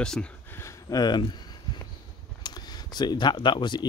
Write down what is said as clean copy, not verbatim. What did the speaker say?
Person. So that was,